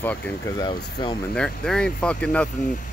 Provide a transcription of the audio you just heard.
Fucking, because I was filming. There ain't fucking nothing.